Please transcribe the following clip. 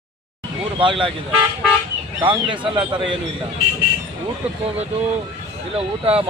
ಮೂರು ಭಾಗಗಳಾಗಿದೆ. ಕಾಂಗ್ರೆಸ್ಸಲ್ಲಿ ಆ ಥರ ಏನೂ ಇಲ್ಲ. ಊಟಕ್ಕೆ ಹೋಗೋದು ಇಲ್ಲ, ಊಟ.